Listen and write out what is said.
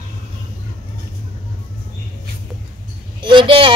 এটা।